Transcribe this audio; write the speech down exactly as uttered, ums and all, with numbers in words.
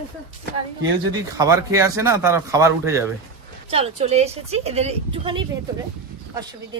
কেউ যদি খাবার খেয়ে আসে না, তার খাবার উঠে যাবে। চলো চলে এসেছি, এদের একটুখানি ভেতরে, অসুবিধে।